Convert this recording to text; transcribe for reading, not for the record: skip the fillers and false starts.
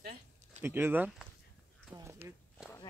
¿Eh? ¿Me quieres dar?